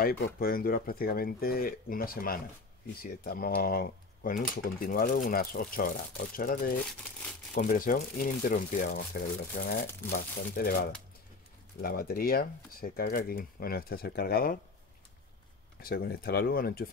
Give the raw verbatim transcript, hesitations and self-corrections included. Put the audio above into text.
Ahí pues pueden durar prácticamente una semana, y si estamos con uso continuado unas ocho horas, ocho horas de conversión ininterrumpida, vamos, que la duración es bastante elevada. La batería se carga aquí, bueno, este es el cargador, se conecta a la luz, bueno, enchufa.